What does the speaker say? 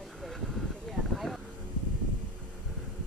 Yeah.